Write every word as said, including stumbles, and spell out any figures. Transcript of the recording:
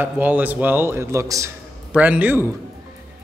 That wall as well, it looks brand new.